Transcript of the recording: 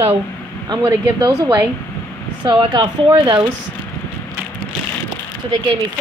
So I'm going to give those away. So I got 4 of those. So they gave me